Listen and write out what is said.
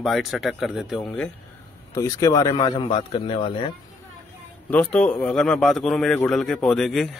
Bytes attack कर देते होंगे। तो इसके बारे में आज हम बात करने वाले हैं। दोस्तों अगर मैं बात करूं मेरे गुड़हल के पौधे की,